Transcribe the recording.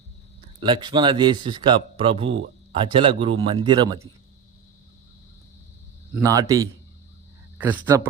లక్ష్మణ దేశిక ప్రభు అచల గురు మందిరమది. నాటి కృష్ణ.